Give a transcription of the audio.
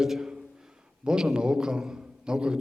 Божа наука, наука.